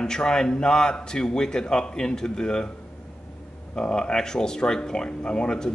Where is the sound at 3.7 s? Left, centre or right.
Centre.